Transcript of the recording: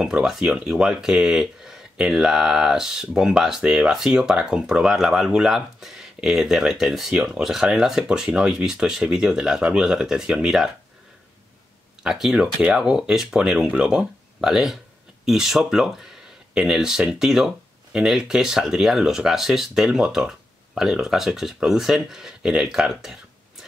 Comprobación, igual que en las bombas de vacío para comprobar la válvula de retención. Os dejaré el enlace por si no habéis visto ese vídeo de las válvulas de retención. Mirar, aquí lo que hago es poner un globo, ¿vale? Y soplo en el sentido en el que saldrían los gases del motor, ¿vale? Los gases que se producen en el cárter.